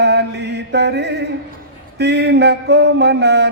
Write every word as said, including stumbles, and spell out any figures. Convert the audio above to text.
आली तरी ती नको मना.